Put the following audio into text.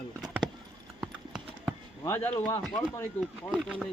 વાહ ચાલો વાહ, પડતો નહીં તું, પડતો નહીં.